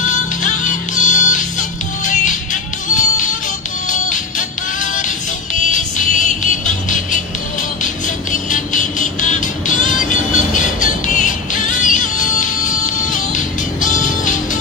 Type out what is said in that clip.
Ang puso ko'y nagdurugo at parang sumisikip ang dibdib ko sa tuwing nakikita ko na magkatabi tayo. Oh.